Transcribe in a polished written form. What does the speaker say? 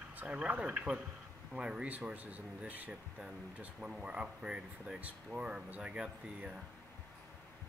So I'd rather put my resources in this ship than just one more upgrade for the Explorer, because I got the